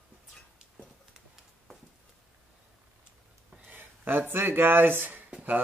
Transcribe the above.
That's it, guys.